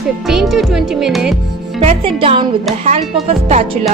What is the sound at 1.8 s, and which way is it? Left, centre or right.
Speech, centre.